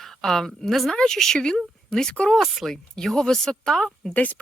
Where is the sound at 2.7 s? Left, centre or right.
Centre.